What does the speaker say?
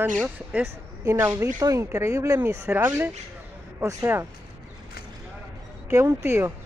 Años es inaudito, increíble, miserable. O sea, que un tío